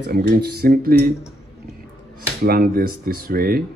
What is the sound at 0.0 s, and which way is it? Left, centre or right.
Speech, right.